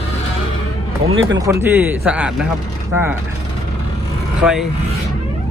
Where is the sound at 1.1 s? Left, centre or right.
Right.